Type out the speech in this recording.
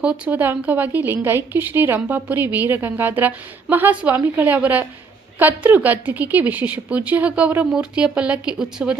ಮಹೋತ್ಸವದ ಅಂಗವಾಗಿ ಲಿಂಗೈಕ್ಯ ಶ್ರೀ ರಂಭಾಪುರಿ ವೀರಗಂಗಾಧರ ಮಹಾಸ್ವಾಮಿಗಳವರ ಕರ್ತೃ ಗದ್ದುಗೆಗೆ ವಿಶೇಷ ಪೂಜೆ ಹಾಗೂ ಅವರ ಮೂರ್ತಿಯ ಪಲ್ಲಕ್ಕಿ ಉತ್ಸವದ.